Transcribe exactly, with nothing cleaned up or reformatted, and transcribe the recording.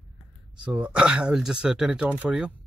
So I will just uh, turn it on for you.